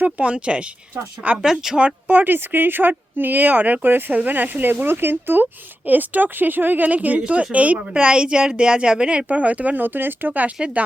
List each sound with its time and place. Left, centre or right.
0.0 s speech: right
2.0 s speech: right